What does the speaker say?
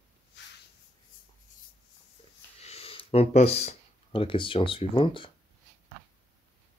On passe à la question suivante.